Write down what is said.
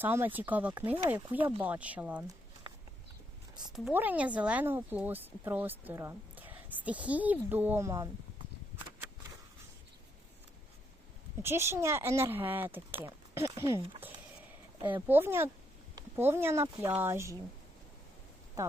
Сама цікава книга, яку я бачила. Створення зеленого простора, стихії вдома, очищення енергетики, повня на пляжі. Так.